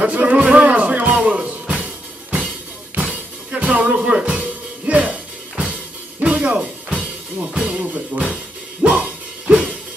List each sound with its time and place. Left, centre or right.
0.0 s music: right
3.0 s music: right
4.8 s music: right